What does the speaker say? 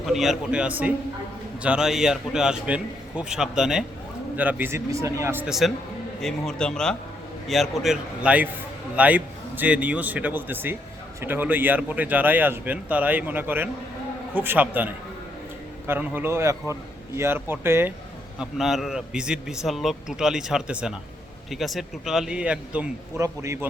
এখন এয়ারপোর্টে আছি। যারা এয়ারপোর্টে আসবেন খুব সাবধানে, যারা ভিজিট ভিসা নিয়ে আসতেছেন। এই মুহূর্তে আমরা এয়ারপোর্টের লাইভ যে নিউজ সেটা বলতেছি, সেটা হলো এয়ারপোর্টে যারাই আসবেন তারাই মনে করেন খুব সাবধানে। কারণ হলো এখন এয়ারপোর্টে আপনার ভিজিট ভিসার লোক টোটালি ছাড়তেছে না, ঠিক আছে, টোটালি একদম পুরোপুরি বন্ধ।